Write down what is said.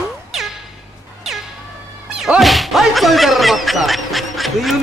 ওই ওই চৌকিদারের বাচ্চা, তুই।